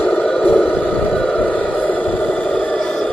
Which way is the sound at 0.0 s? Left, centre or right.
Centre.